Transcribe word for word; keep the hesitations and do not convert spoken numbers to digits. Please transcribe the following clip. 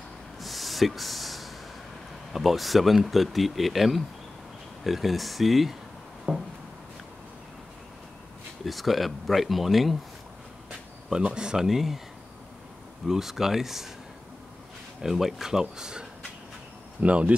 Six, about seven thirty A M As you can see, it's quite a bright morning, but not sunny. Blue skies and white clouds. Now this